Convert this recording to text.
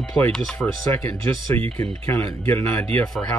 Play just for a second, just so you can kind of get an idea for how